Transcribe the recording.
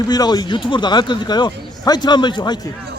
TV라고 유튜브로 나갈 거니까요. 화이팅 한번 해주세요. 화이팅.